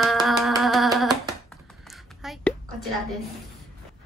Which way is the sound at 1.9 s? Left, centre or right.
Centre.